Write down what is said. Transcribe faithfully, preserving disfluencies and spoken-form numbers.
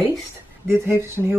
Dit heeft dus een heel